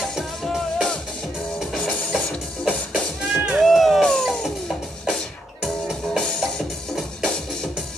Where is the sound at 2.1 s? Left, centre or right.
Centre.